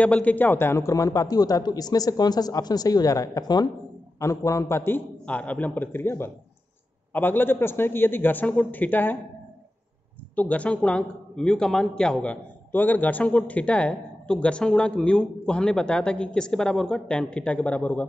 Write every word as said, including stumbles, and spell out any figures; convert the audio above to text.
बल के क्या होता है, अनुक्रमानुपाती होता है। तो इसमें से कौन सा ऑप्शन सही हो जा रहा है, एफ वन अनुक्रमानुपाती आर अभिलंब प्रतिक्रिया बल। अब अगला जो प्रश्न है कि यदि घर्षण कोण थीटा है तो घर्षण गुणांक म्यू का मान क्या होगा। तो अगर घर्षण कोण थीटा है तो घर्षण गुणांक म्यू को हमने बताया था कि किसके बराबर होगा, टेन थीटा के बराबर होगा।